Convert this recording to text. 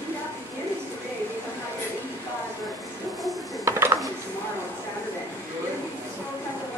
Heat up beginning today, daytime high near 85, but still closer to 90 tomorrow and Saturday. It'll be storm type of